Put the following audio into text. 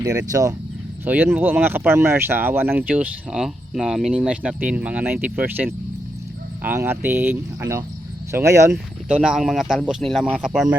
Diretso. So yun po mga ka-farmer, sa awa ng Diyos, oh, na minimize natin mga 90% ang ating ano. So ngayon, ito na ang mga talbos nila mga ka-farmer.